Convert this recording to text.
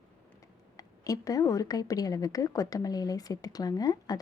இப்போ ஒரு கைப்பிடி அளவுக்கு கொத்தமல்லி இலை சேர்த்துக்கலாங்க. அது